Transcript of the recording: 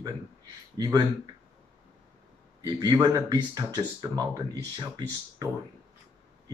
Even if even a beast touches the mountain, it shall be stoned.